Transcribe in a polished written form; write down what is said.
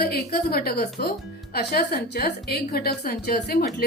एकच घटक असतो, अशा संचास एक घटक संच असे म्हटले.